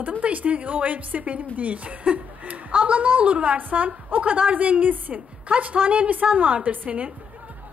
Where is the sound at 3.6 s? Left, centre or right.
Right.